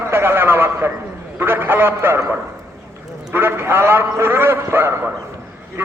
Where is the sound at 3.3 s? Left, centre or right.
Right.